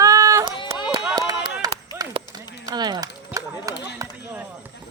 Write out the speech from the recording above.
อะไรอ่ะ